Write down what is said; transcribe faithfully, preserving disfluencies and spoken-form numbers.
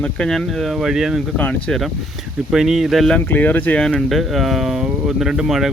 എന്നൊക്കെ ഞാൻ വഴിയെ നിങ്ങൾക്ക് കാണിച്ചു തരാം. ഇപ്പോൾ ഇനി ഇതെല്ലാം ക്ലിയർ ചെയ്യാനുണ്ട്. ഒന്ന് രണ്ട് മഴ.